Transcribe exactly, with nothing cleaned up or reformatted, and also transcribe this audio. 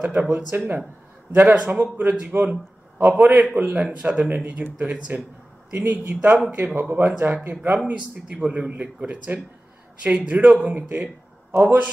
কথাটা বলছেন না, যারা সমগ্র জীবন অপরের কল্যাণ সাধনে নিযুক্ত হয়েছেন, তিনি গীতামুখে ভগবান যাহাকে ব্রাহ্মী স্থিতি বলে উল্লেখ করেছেন, সেই দৃঢ় ভূমিতে অবশ্য।